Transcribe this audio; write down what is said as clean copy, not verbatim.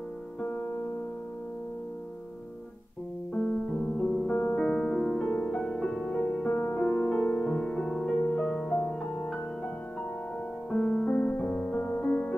(no speech)